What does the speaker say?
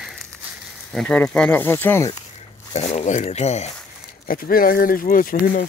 And try to find out what's on it at a later time. After being out here in these woods for who knows